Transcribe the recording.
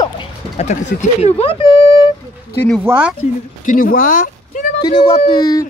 Attends, qu'est-ce que tu fais? Tu nous vois plus. Tu nous vois? Tu nous vois? Tu nous vois plus.